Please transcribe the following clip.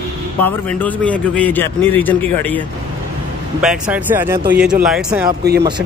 Power Windows भी हैं क्योंकि ये जापानी रीजन की गाड़ी है। बैक साइड से आ जाएँ तो ये जो लाइट्स हैं आपको ये मर्सिडीज़।